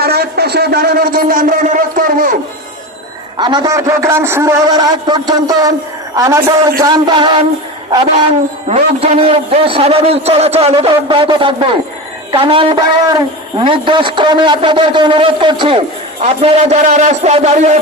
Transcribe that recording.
এক পাশে দাঁড়ানোর জন্য আমরা অনুরোধ করব। আমাদের প্রোগ্রাম শুরু হওয়ার আগ পর্যন্ত আমাদের যানবাহন এবং লোকজনের যে স্বাভাবিক চলাচল, এটা অব্যাহত থাকবে। কামাল ভাইয়ের নির্দেশ ক্রমে আপনাদেরকে অনুরোধ করছি, আপনারা যারা রাস্তায় দাঁড়িয়ে।